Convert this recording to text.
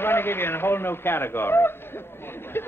Going to give you a whole new category.